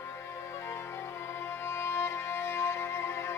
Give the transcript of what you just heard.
(no speech)